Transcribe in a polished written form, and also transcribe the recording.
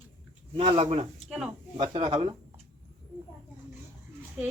না, লাগবে না। কেন? বাচ্চারা খাবে না।